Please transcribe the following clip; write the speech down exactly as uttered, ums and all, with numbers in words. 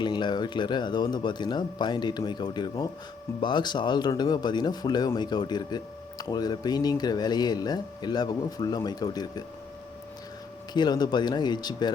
இல்லைங்களா white colour, அதை வந்து பார்த்தீங்கன்னா பாயிண்ட் எயிட் மைக்கா ஒட்டியிருக்கும். பாக்ஸ் ஆல் ரவுண்டுமே பார்த்தீங்கன்னா ஃபுல்லாகவே மைக்கா ஒட்டியிருக்கு. உங்களுக்கு இதில் பெயிண்டிங்கிற வேலையே இல்லை, எல்லா பக்கமும் ஃபுல்லாக மைக்கா ஒட்டியிருக்கு. கீழே வந்து பார்த்தீங்கன்னா எட்ஜ் பேர.